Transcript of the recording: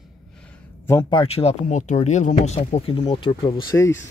Vamos partir lá pro motor dele, vou mostrar um pouquinho do motor para vocês.